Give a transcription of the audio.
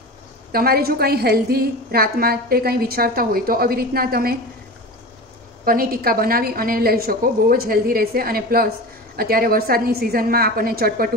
તમારે જો કંઈ હેલ્ધી રાત માટે કંઈ વિચારતા હોય તો આવી રીતના તમે પનીર ટિક્કા બનાવી અને લઈ શકો, બહુ જ હેલ્ધી રહેશે અને પ્લસ અત્યારે વરસાદની સિઝનમાં આપણને ચટપટું.